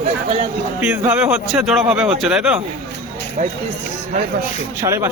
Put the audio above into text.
Piece ভাবে হচ্ছে, জোড়া ভাবে হচ্ছে, তাই তো? ভাই, পিস 550। 550।